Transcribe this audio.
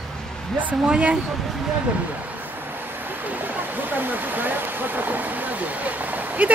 Semuanya. Bukan maksud saya kota sini aja. Itu.